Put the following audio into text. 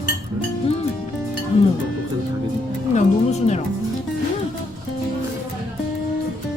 어머. 똑똑해서 자기 나 너무 순해라.